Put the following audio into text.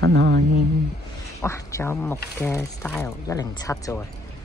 拜拜。哇，仲有木嘅 style 107啫喎。